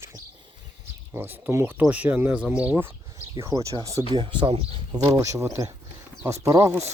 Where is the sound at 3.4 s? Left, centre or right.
Right.